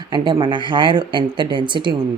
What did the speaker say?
అంటే మన హెయిర్ ఎంత డెన్సిటీ ఉంది.